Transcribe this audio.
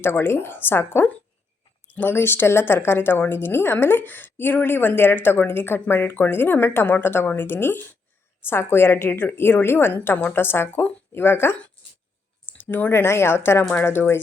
ತಗೊಳ್ಳಿ ಸಾಕು. ಇವಾಗ ಇಷ್ಟೆಲ್ಲ ತರಕಾರಿ ತೊಗೊಂಡಿದ್ದೀನಿ. ಆಮೇಲೆ ಈರುಳ್ಳಿ ಒಂದೆರಡು ತೊಗೊಂಡಿದ್ದೀನಿ, ಕಟ್ ಮಾಡಿ ಇಟ್ಕೊಂಡಿದ್ದೀನಿ. ಆಮೇಲೆ ಟೊಮೊಟೊ ತೊಗೊಂಡಿದ್ದೀನಿ, ಸಾಕು. ಎರಡು ಈರುಳ್ಳಿ, ಒಂದು ಟೊಮೊಟೊ ಸಾಕು. ಇವಾಗ ನೋಡೋಣ ಯಾವ ಥರ ಮಾಡೋದು.